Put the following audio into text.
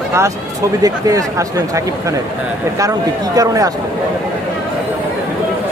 First ছবি দেখতে আসলেন শাকিব খানের, এর কারণ কি, কি কারণে আসলেন?